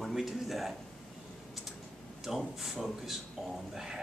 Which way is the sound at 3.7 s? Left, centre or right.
Centre.